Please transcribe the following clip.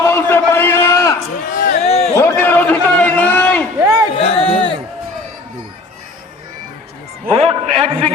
বলতে পারি না, ভোটের অধিকার নাই। ভোট একদিকে।